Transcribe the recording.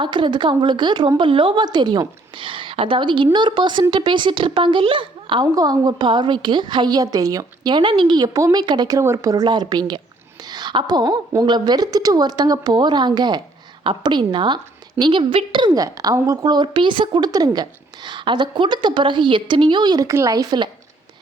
பார்க்குறதுக்கு அவங்களுக்கு ரொம்ப லோவாக தெரியும். அதாவது இன்னொரு பர்சன்ட்டு பேசிகிட்டு இருப்பாங்கல்ல, அவங்க அவங்க பார்வைக்கு ஹையாக தெரியும். ஏன்னா நீங்கள் எப்போவுமே கிடைக்கிற ஒரு பொருளாக இருப்பீங்க. அப்போது உங்களை வெறுத்துட்டு ஒருத்தங்க போகிறாங்க அப்படின்னா நீங்கள் விட்டுருங்க, அவங்களுக்குள்ள ஒரு பீஸை கொடுத்துருங்க. அதை கொடுத்த பிறகு எத்தனையோ இருக்குது லைஃப்பில்.